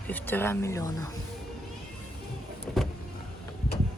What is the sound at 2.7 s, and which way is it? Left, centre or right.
Vehicle, centre.